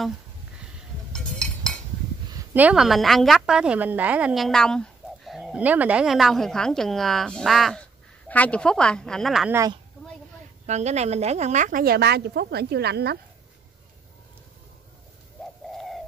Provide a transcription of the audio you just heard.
Nếu mà mình ăn gấp á, thì mình để lên ngăn đông. Nếu mình để ngăn đông thì khoảng chừng 20 phút rồi là nó lạnh rồi. Còn cái này mình để ngăn mát nãy giờ 30 phút mà chưa lạnh lắm.